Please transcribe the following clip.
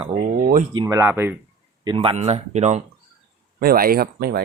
โอ้ยกินเวลาไปเป็นวันนะพี่น้อง ไม่ไหวครับไม่ไหว